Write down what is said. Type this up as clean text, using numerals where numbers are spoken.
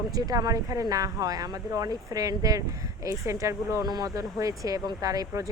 যেটা আমার এখানে না হয়। আমাদের অনেক ফ্রেন্ডদের এই সেন্টারগুলো অনুমোদন হয়েছে এবং তারা এই প্রজেক্ট।